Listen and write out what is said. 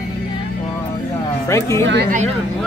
Frankie. I know.